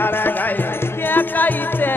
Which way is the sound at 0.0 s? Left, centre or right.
Left.